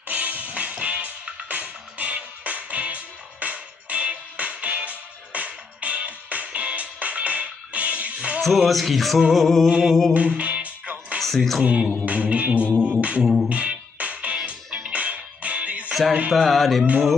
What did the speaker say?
Faut ce qu'il faut, c'est trop. Ça pas des mots.